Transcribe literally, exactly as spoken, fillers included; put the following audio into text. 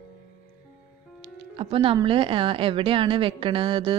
അപ്പോൾ നമ്മൾ എവിടെയാണ് വെക്കണത്?